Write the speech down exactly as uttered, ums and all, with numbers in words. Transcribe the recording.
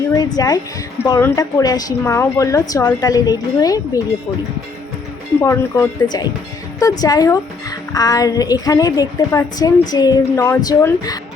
হয়ে যাই, বরণটা করে আসি। মাও বলল চল তাহলে রেডি হয়ে বেরিয়ে পড়ি, বরণ করতে যাই। তো যাই হোক, আর এখানে দেখতে পাচ্ছেন যে নজন।